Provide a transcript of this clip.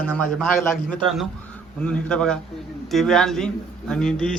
माझ्या महाग लागली मित्रांनो, म्हणून इकडं बघा ते बी आणली आणि डी.